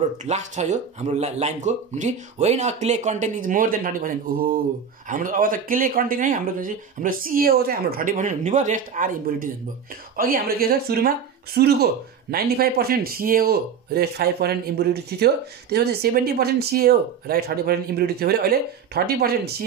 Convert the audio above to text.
Last छ यो हाम्रो लाइमको भनेपछि when a clay content is more than 30%। ओहो, हाम्रो अब त क्ले कन्टेन्ट नै हाम्रो चाहिँ हाम्रो सिएओ चाहिँ हाम्रो 30% हुने भयो, rest are impurities हुनुभयो। अघि हाम्रो के छ, सुरुमा सुरुको 95% CaO, rest 5% impurity थियो। त्यसपछि 70% CaO, right 30% impurity थियो भने अहिले 30%।